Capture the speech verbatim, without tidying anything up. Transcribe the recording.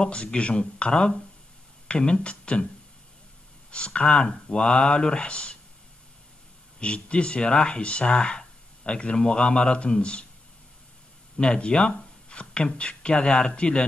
Zeg ijj n uqrab, qqimen tetten. Sqan, walu rḥess. Jeddi-s iraḥ isaḥ akd lmuɣamarat-nnes. Nadya teqqim tfekkar di ɛertila.